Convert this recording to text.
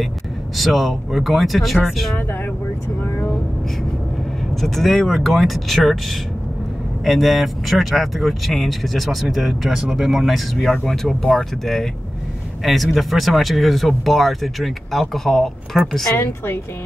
So we're going to church. I'm just mad that I work tomorrow. So today we're going to church, and then from church I have to go change because Jess wants me to dress a little bit more nice because we are going to a bar today. And it's gonna be the first time I actually go to a bar to drink alcohol purposely. And play games.